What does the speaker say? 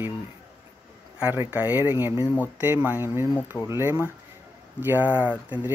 A recaer en el mismo tema, en el mismo problema, ya tendría.